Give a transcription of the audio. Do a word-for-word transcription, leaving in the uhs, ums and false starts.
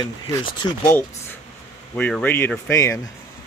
And here's two bolts where your radiator fan.